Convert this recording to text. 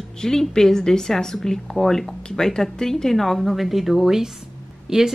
De limpeza desse ácido glicólico, que vai estar R$ 39,92. E esse